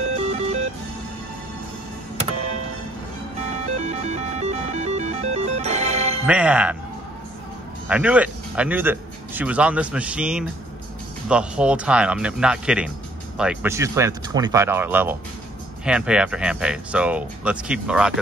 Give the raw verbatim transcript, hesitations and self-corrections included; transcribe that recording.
Man, I knew it. I knew that she was on this machine the whole time. I'm not kidding. Like, but she was playing at the twenty-five dollar level. Hand pay after hand pay. So let's keep rocking.